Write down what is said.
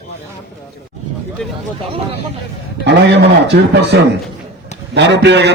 అలాగే మన చైర్పర్సన్ భానుప్రియ గారు.